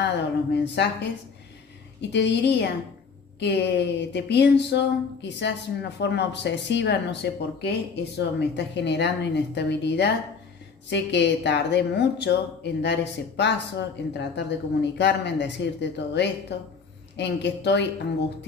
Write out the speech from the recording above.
O los mensajes, y te diría que te pienso quizás en una forma obsesiva, no sé por qué, eso me está generando inestabilidad. Sé que tardé mucho en dar ese paso, en tratar de comunicarme, en decirte todo esto, en que estoy angustiada.